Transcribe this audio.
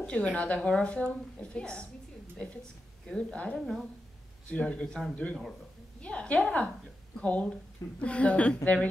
Do another horror film if it's Yeah, me too. If it's good. I don't know. So you had a good time doing the horror film? Yeah. Yeah. Cold, though, very.